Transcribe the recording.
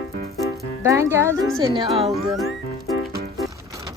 Ben geldim, seni aldım.